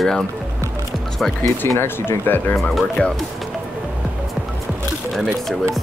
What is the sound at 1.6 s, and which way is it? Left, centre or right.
Speech, left.